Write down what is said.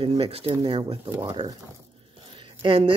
Mixed in there with the water. And